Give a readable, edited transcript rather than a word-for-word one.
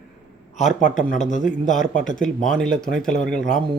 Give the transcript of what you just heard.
ஆர்ப்பாட்டம் நடந்தது. இந்த ஆர்ப்பாட்டத்தில் மாநில துணைத் தலைவர்கள் ராம்.